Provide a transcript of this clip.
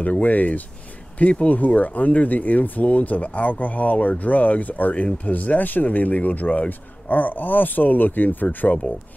Other ways. People who are under the influence of alcohol or drugs or in possession of illegal drugs are also looking for trouble.